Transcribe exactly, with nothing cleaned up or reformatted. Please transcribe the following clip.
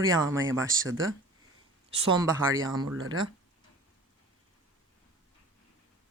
Yağmaya başladı. Sonbahar yağmurları.